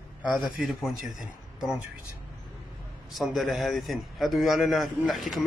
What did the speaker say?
هذا فيه les pointures ثاني 38. صندلة هذه ثاني، هادو يعني نحكي لكم.